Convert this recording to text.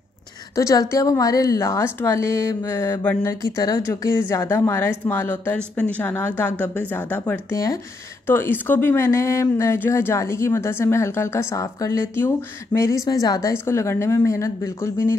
तो चलते हैं अब हमारे लास्ट वाले बर्नर की तरफ, जो कि ज़्यादा हमारा इस्तेमाल होता है, इस पर निशानात दाग धब्बे ज़्यादा पड़ते हैं। तो इसको भी मैंने जो है जाली की मदद से मैं हल्का हल्का साफ़ कर लेती हूँ। मेरी इसमें ज़्यादा इसको लगड़ने में मेहनत बिल्कुल भी नहीं।